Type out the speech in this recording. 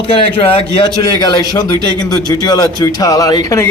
চমৎকার একজোড়া গিয়াচুলির কালেকশন, দুইটাই কিন্তু জুটিওয়ালা চুইঠাল। আর এখানে।